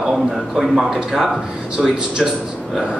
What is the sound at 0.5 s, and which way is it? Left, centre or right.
Speech, centre.